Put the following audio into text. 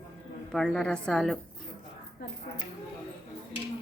పళ్ళ రసాలు.